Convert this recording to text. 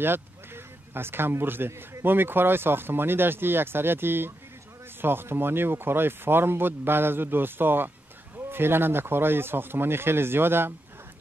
از کمپ بور شده. ما می کارهای ساختمانی داشتی، اکثریتی ساختمانی و کارهای farm بود. بعد از او دوستا فعلا هم در کارهای ساختمانی خیلی زیاده.